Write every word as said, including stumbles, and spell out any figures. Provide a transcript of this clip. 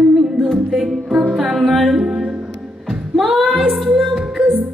Mindutek tatanari, mais.